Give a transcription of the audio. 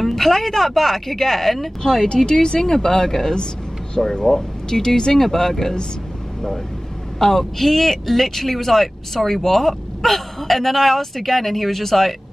Play that back again. Hi, do you do Zinger burgers? Sorry, what? Do you do Zinger burgers? No. Oh, he literally was like, sorry, what? And then I asked again and he was just like,